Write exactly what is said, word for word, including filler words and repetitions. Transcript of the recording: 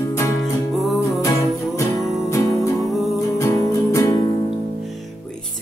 Oh, we